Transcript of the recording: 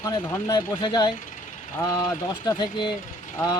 ওখানে ধর্নায় বসে যায় 10টা থেকে।